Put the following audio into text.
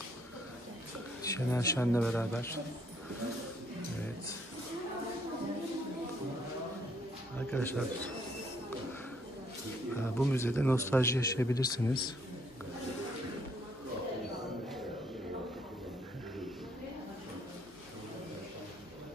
Şener Şen'le beraber. Evet. Arkadaşlar, bu müzede nostalji yaşayabilirsiniz.